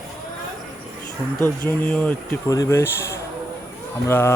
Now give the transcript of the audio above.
সৌন্দর্যনীয় একটি পরিবেশ আমরা।